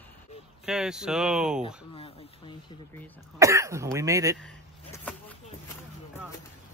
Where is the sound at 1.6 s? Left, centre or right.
Centre.